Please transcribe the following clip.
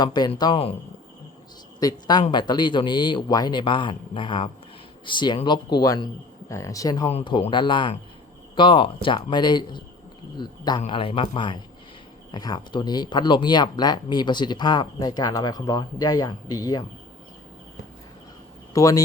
ำเป็นต้อง ติดตั้งแบตเตอรี่ตัวนี้ไว้ในบ้านนะครับ เสียงรบกวนอย่างเช่นห้องโถงด้านล่าง ก็จะไม่ได้ ดังอะไรมากมาย นะครับ ตัวนี้พัดลมเงียบและมีประสิทธิภาพในการระบายความร้อนได้อย่างดีเยี่ยม ตัวนี้